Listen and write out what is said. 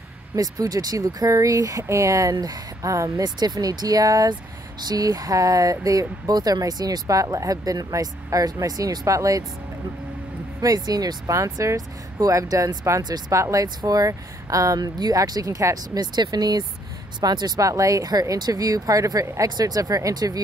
Miss Pooja Chilukuri and Miss Tiffany Diaz. They both are my senior spotlight, have been my senior spotlights, my senior sponsors who I've done sponsor spotlights for. You actually can catch Miss Tiffany's sponsor spotlight, her interview, part of her excerpts of her interview.